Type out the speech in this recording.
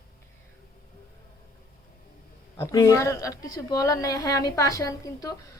আপনি আমার আর কিছু বলার নাই। হ্যাঁ, আমি পাষাণ, কিন্তু।